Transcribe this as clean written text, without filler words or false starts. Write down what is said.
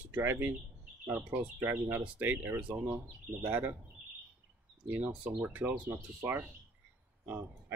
To driving, not opposed to driving out of state, Arizona, Nevada, you know, somewhere close, not too far. I